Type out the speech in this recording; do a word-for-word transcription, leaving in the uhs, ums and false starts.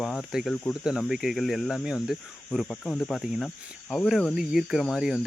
வார்த்தைகள், கொடுத்த நம்பிக்கைகள் எல்லாமே வந்து ஒரு பக்கம் வந்து பார்த்திங்கன்னா அவரை வந்து ஈர்க்கிற மாதிரி வந்து.